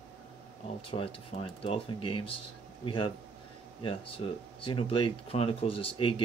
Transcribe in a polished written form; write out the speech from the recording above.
I'll try to find Dolphin Games. We have, yeah, so Xenoblade Chronicles is 8